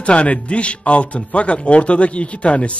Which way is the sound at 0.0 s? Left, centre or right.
Left.